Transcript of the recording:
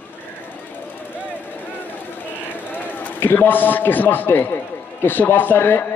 Christmas day के शुभ अवसर।